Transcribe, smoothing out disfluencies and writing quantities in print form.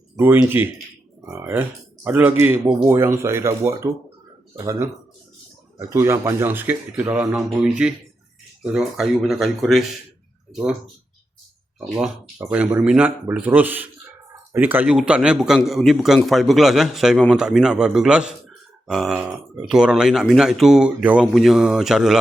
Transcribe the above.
2 inci. Eh. Ada lagi bobo yang saya dah buat tu kat sana. Itu yang panjang sikit, itu dalam 60 inci. Kita tengok kayu macam kayu keris. Itu. Allah, siapa yang berminat boleh terus. Ini kayu hutan eh, bukan, ini bukan fiberglass eh. Saya memang tak minat fiberglass. Itu orang lain nak minat, itu dia orang punya cara lah.